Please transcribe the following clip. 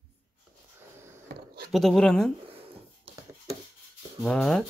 Bu da buranın. Bak.